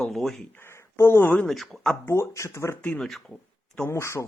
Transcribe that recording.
Половиночку або четвертиночку. Тому що